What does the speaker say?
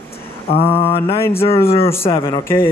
9007, okay?